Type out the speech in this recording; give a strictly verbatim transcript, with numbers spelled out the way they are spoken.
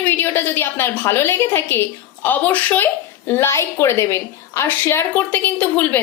ভিডিওটা যদি আপনার ভালো লেগে থাকে, অবশ্যই লাইক করে দেবেন আর শেয়ার করতে কিন্তু ভুলবেন।